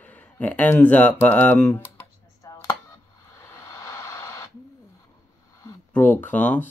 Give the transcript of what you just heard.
It ends up at broadcast.